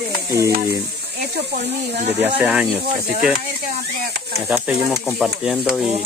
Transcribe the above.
Y hecho por mí, desde hace años. Así que acá seguimos compartiendo y.